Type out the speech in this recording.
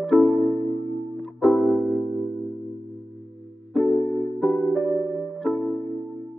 (no speech)